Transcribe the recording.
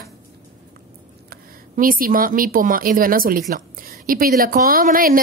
மீசிமா, மீப்போமா, எது வேணா சொல்லிக்கலாம். இப்போ இதுல காமனா என்ன